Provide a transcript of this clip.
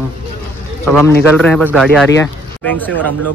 अब हम निकल रहे हैं, बस गाड़ी आ रही है बैंक से और हम लोग।